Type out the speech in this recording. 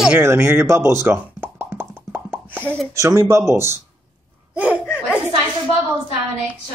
Here, let me hear your bubbles go. Show me bubbles. What's the sign for bubbles, Dominic?